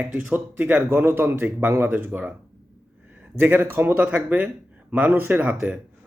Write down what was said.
একটি সত্যিকার গণতান্ত্রিক বাংলাদেশ গড়া, যেখানে ক্ষমতা থাকবে মানুষের হাতে।